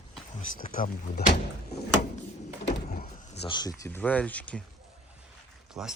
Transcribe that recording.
Ось така буде. Зашиті дверечки.